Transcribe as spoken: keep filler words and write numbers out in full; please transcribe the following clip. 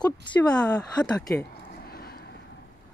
こっちは畑。